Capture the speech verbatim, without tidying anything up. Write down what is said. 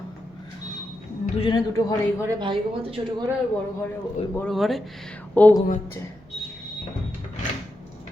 দুজনে দুটো ঘরে, এই ঘরে ভাই ঘুমাচ্ছে ছোটো ঘরে, আর বড় ঘরে ওই বড় ঘরে ও ঘুমাচ্ছে।